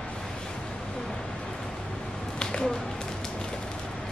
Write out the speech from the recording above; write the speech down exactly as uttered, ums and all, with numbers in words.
Four.